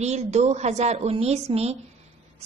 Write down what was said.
2019 में।